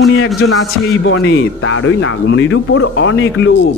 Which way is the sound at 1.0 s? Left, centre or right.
Left.